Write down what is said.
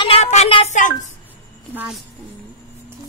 Panda Sons.